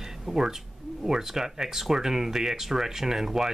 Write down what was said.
Where it's got x squared in the x direction and y